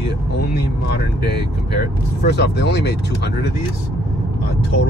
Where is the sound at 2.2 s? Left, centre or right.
Left.